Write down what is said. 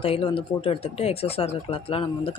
தையல் வந்து போட்டு எடுத்துக்கிட்டு எக்ஸஸாக இருக்க கிளாத்லாம் நம்ம வந்து.